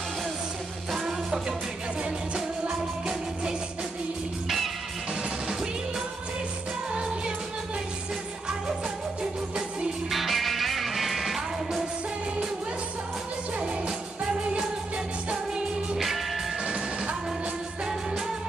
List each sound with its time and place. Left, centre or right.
0.9 s music: centre
6.9 s music: right
10.1 s music: centre
13.6 s music: right